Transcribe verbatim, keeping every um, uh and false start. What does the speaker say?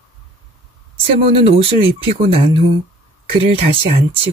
세몬은 옷을 입히고 난 후 그를 다시 앉히고.